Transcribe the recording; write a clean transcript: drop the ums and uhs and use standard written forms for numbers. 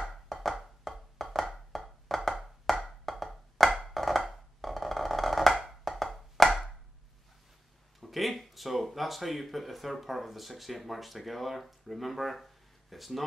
Okay, so that's how you put the third part of the 68 March together. Remember, it's not